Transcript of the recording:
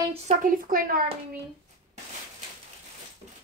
Gente, só que ele ficou enorme em mim.